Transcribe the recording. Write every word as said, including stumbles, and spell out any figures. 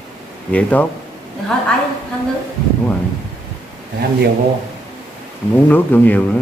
Vậy tốt. Hết ấy, hết nước. Đúng rồi. Phải ăn nhiều vô. Uống nước vô nhiều nữa.